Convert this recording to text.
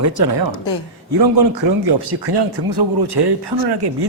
했잖아요. 네. 이런 거는 그런 게 없이 그냥 등속으로 제일 편안하게.